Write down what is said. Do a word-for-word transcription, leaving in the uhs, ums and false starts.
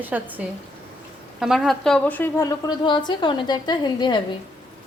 মেশাচ্ছি। আমার হাতটা অবশ্যই ভালো করে ধোয়া আছে, কারণ এটা একটা হেলদি হ্যাবিট।